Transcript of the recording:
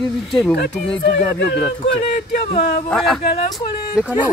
Ebintu ebyo tugenda byogera tutya? Nkola etya baaba, oyagala nkola etya?